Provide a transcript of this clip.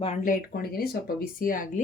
ಬಾಣಲೆ ಇಟ್ಕೊಂಡಿದ್ದೀನಿ, ಸ್ವಲ್ಪ ಬಿಸಿ ಆಗಲಿ.